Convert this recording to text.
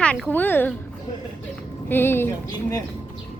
านคู่มือ นี่ เครื่องบินเนี่ย